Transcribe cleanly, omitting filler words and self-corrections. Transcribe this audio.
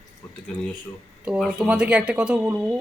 প্রত্যেকের নিজস্ব। তো তোমাদেরকে একটা কথা বলবো।